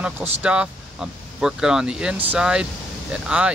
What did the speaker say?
Stuff. I'm working on the inside, and I